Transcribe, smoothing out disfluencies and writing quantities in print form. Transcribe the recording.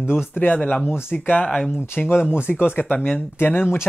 Industria de la música hay un chingo de músicos que también tienen mucha